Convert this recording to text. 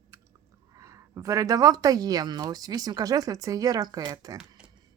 Передавав таємно. Ось вісімка жезлів — це є ракети.